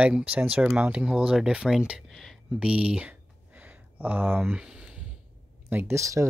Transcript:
Sensor mounting holes are different. The like this doesn't.